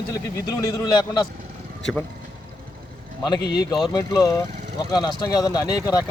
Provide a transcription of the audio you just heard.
విధులు నిధులు లేకుండా చెప్పండి. మనకి ఈ గవర్నమెంట్లో ఒక నష్టం కాదండి, అనేక రకాల.